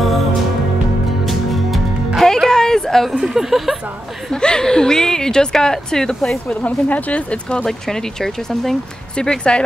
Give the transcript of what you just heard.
Hey guys! Oh. We just got to the place where the pumpkin patch is. It's called like Trinity Church or something. Super excited.